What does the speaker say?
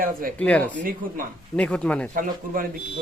Clear আছে। নিখুঁত মান। নিখুঁত মানের। সামনে কুরবানি বিক্রি।